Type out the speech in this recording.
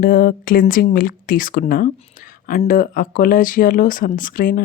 Cleansing milk తీసుకున్నా. And అక్వాలాజియాలో sun screen.